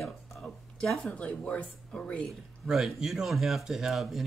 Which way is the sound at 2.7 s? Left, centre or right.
Centre.